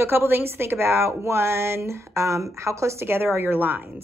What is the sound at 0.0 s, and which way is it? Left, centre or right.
A woman's voice, right.